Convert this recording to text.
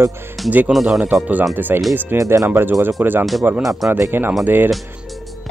যে কোনো ধরনের তথ্য জানতে চাইলে স্ক্রিনে দেওয়া নাম্বারে যোগাযোগ করে জানতে পারবেন। আপনারা দেখেন আমাদের।